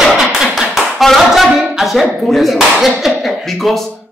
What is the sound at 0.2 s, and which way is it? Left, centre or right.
A man's voice, centre.